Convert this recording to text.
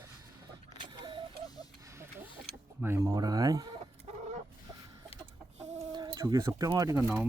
많이 먹어라. 저기서 병아리가 나오면.